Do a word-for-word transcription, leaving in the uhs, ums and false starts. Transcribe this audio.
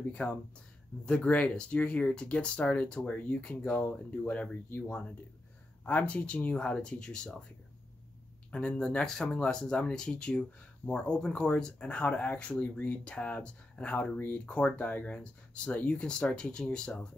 Become the greatest. You're here to get started to where you can go and do whatever you want to do. I'm teaching you how to teach yourself here. And in the next coming lessons, I'm gonna teach you more open chords and how to actually read tabs and how to read chord diagrams so that you can start teaching yourself.